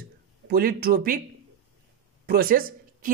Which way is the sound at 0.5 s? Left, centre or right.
Right.